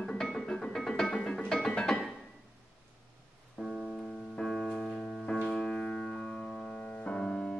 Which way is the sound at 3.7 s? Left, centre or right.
Centre.